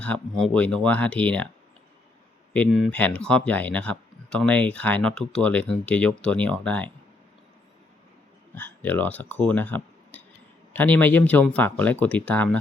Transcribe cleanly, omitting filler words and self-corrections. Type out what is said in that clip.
ครับ Huawei Nova 5T เนี่ย เป็นแผ่นครอบใหญ่นะครับ ต้องได้คลายน็อตทุกตัวเลยถึงจะยกตัวนี้ออกได้ เดี๋ยวรอสักครู่นะครับ ท่านนี้มาเยี่ยมชมฝากกดไลค์กดติดตามนะ